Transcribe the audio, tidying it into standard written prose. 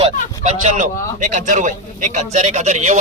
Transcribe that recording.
95, 1000 रुपये, 1000, 1000.